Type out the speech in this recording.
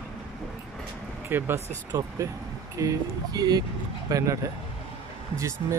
के bus stop पे कि ये एक बैनर है जिसमें।